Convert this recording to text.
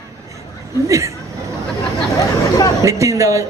Nitin Rao.